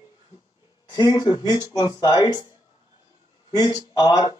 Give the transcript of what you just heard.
Things which coincides, which are